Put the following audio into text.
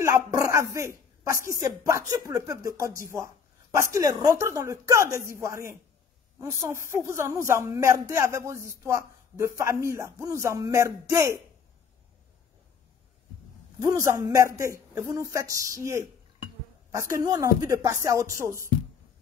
A bravé, parce qu'il s'est battu pour le peuple de Côte d'Ivoire, parce qu'il est rentré dans le cœur des Ivoiriens. On s'en fout, vous nous emmerdez avec vos histoires de famille là. Vous nous emmerdez. Vous nous emmerdez et vous nous faites chier. Parce que nous, on a envie de passer à autre chose.